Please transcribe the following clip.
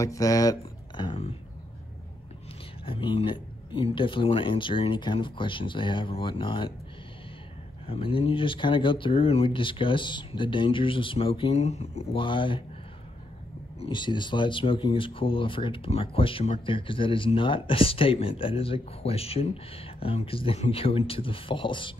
Like that. I mean, you definitely want to answer any kind of questions they have or whatnot. And then you just kind of go through and we discuss the dangers of smoking, why you see the slide, smoking is cool. I forgot to put my question mark there because that is not a statement. That is a question, because then we go into the false.